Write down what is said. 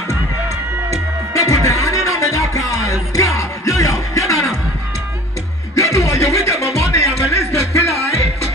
Don't put the hand in on me knockers. Yeah, yo, yo, you know. You know you will get my money and my respect for life.